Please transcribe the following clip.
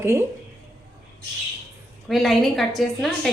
ఒకవేళ lining cut చేసినా.